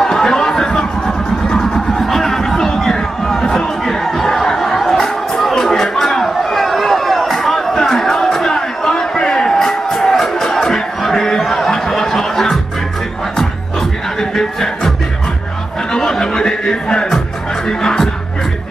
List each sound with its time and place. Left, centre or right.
0.0 s music: centre
5.3 s a sound: centre
14.3 s music: centre
15.9 s music: centre